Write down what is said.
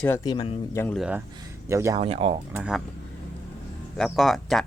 ชือกที่มันยังเหลือยาวๆเนี่ยออกนะครับ แล้วก็จัด